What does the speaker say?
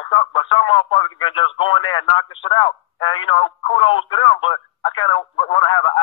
But some motherfuckers can just go in there and knock this shit out. And, you know, kudos to them, but I kind of want to have an